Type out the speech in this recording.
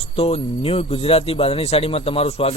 તો ન્યૂ ગુજરાતી બાંધણી સાડીમાં તમારું સ્વાગત.